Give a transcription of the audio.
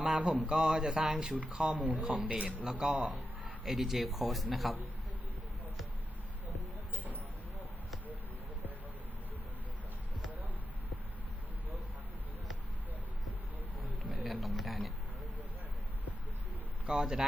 มาผมก็จะสร้างชุดข้อมูลของ date แล้วก็ adj code นะครับ ทำไมเลื่อนลงไม่ได้เนี่ย ก็จะได้